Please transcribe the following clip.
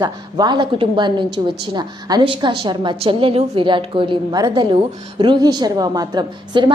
వాళ్ళ కుటుంబాన్ని నుంచి వచ్చిన అనుష్క శర్మ చెల్లెలు, విరాట్ కోహ్లీ మరదలు రూహి శర్మ మాత్రం సినిమా.